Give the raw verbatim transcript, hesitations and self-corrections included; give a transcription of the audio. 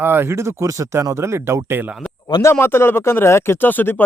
ಹಿಡಿದು ಕೂರಿಸುತ್ತೆ ಅನ್ನೋದ್ರಲ್ಲಿ ಡೌಟೇ ಇಲ್ಲ. ಅಂದ್ರೆ ಒಂದೇ ಮಾತಲ್ಲಿ ಹೇಳ್ಬೇಕಂದ್ರೆ ಕಿಚ್ಚ ಸುದೀಪ್.